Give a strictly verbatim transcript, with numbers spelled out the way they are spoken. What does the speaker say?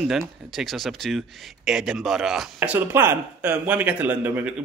London, it takes us up to Edinburgh. So the plan, um, when we get to London, we're gonna,